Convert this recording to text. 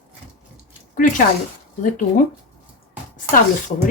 Включаю плиту, ставлю сковорідку.